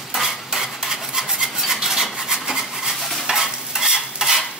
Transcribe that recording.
(no speech)